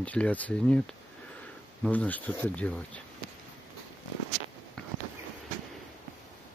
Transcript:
Вентиляции нет, нужно что-то делать.